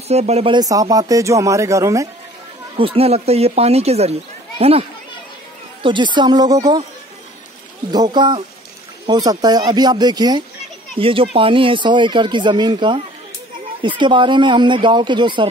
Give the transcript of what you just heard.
से बड़े बड़े सांप आते हैं जो हमारे घरों में घुसने लगते हैं ये पानी के जरिए, है ना, तो जिससे हम लोगों को धोखा हो सकता है। अभी आप देखिए ये जो पानी है 100 एकड़ की ज़मीन का, इसके बारे में हमने गांव के जो।